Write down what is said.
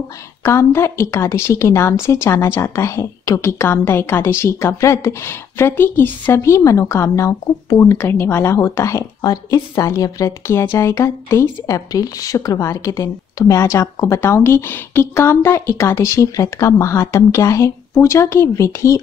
कामदा एकादशी के नाम से जाना जाता है, क्योंकि कामदा एकादशी का व्रत व्रती की सभी मनोकामनाओं को पूर्ण करने वाला होता है। और इस साल यह व्रत किया जाएगा 23 अप्रैल शुक्रवार के दिन। तो मैं आज आपको बताऊंगी कि कामदा एकादशी व्रत का महात्म क्या है, पूजा की विधि।